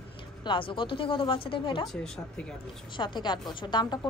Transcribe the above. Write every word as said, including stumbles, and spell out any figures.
Palazzo. কত থেকে কত বাচ্চাদের এটা? হচ্ছে সাত থেকে আট বছর। সাত থেকে আট বছর। দামটা।